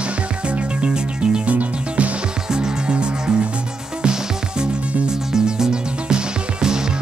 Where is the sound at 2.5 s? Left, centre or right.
Centre.